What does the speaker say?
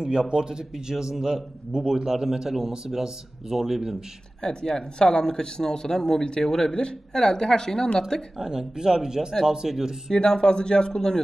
Gibi ya portatif bir cihazın da bu boyutlarda metal olması biraz zorlayabilirmiş. Evet, yani sağlamlık açısından olsa da mobiliteye vurabilir. Herhalde her şeyini anlattık. Aynen, güzel bir cihaz. Evet. Tavsiye ediyoruz. Birden fazla cihaz kullanıyorsanız.